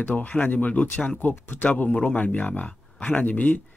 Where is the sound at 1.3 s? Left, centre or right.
Left.